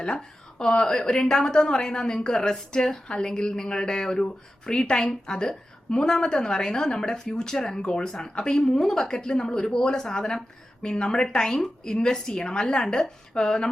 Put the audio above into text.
രണ്ടാമത്തെന്ന് പറയുന്നത് നിങ്ങൾക്ക് റെസ്റ്റ് അല്ലെങ്കിൽ നിങ്ങളുടെ ഒരു ഫ്രീ ടൈം അത്. മൂന്നാമത്തെന്ന് പറയുന്നത് നമ്മുടെ future and goals ആണ്. അപ്പോൾ ഈ മൂന്ന് ബക്കറ്റിൽ നമ്മൾ ഒരുപോലെ സാധനം, മീൻ നമ്മുടെ ടൈം ഇൻവെസ്റ്റ് ചെയ്യണം. അല്ലാണ്ട്.